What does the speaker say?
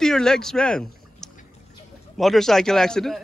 To your legs, man. Motorcycle accident?